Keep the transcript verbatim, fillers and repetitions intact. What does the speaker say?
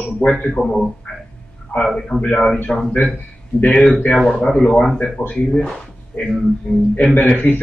Supuesto, y como Alejandro ya ha dicho antes, debe usted abordar lo antes posible en, en, en beneficio.